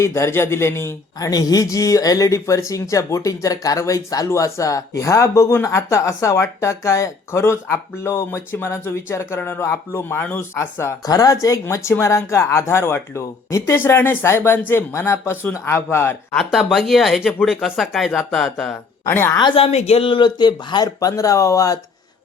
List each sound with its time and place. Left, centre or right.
0.0 s speech: left
1.2 s speech: left
11.0 s speech: left
11.6 s speech: left
16.3 s speech: centre
19.0 s speech: left
20.1 s speech: left
20.8 s speech: left